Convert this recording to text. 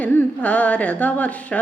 Bharatavarsha.